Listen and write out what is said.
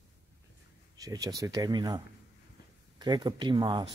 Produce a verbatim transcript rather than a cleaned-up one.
Și aici se termină, cred că prima.